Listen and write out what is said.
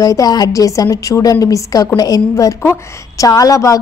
అయితే యాడ్ చేశాను, చూడండి మిస్ కాకుండా ఎండ్ వరకు. చాలా బాగా.